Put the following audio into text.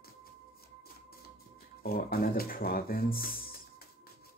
Or another province.